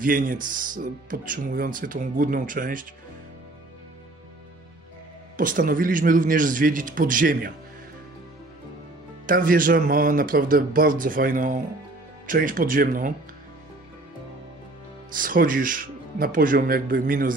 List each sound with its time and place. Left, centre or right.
0.0 s speech: right
5.4 s a man's voice: right
9.2 s speech: right
15.1 s speech: right